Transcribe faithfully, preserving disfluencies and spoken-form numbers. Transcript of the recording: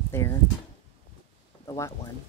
There. The white one.